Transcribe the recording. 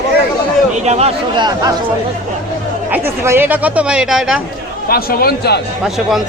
আইতেছি ভাই, এটা কত ভাই? এটা 550। 550।